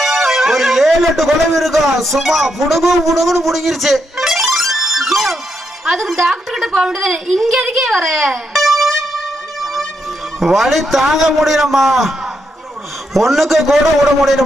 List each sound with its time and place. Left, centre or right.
0.0 s a man's voice: centre
6.3 s a sound: centre
6.7 s a woman's voice: right
7.0 s music: centre
10.4 s a man's voice: centre
13.1 s a man's voice: centre